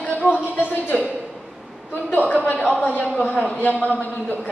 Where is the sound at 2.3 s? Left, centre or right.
Left.